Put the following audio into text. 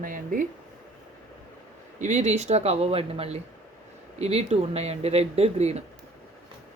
ఉన్నాయండి. ఇవి రీస్టాక్ అవ్వవండి మళ్ళీ. ఇవి టూ ఉన్నాయండి, రెడ్, గ్రీన్.